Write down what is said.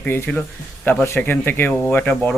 পেয়েছিল। তারপর সেখান থেকে ও একটা বড়।